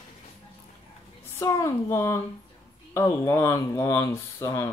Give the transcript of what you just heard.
Song long, a long, long song.